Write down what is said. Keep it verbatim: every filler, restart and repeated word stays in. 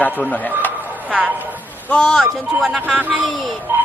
ชาชนหน่อยฮะ ค่ะ ก็เชิญชวนนะคะให้